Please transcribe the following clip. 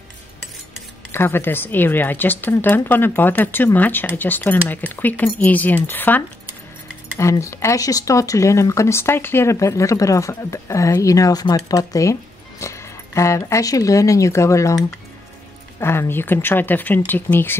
Cover this area. I just don't want to bother too much. I just want to make it quick and easy and fun. And as you start to learn, I'm going to stay clear a little bit of, you know, of my pot there. As you learn and you go along, you can try different techniques.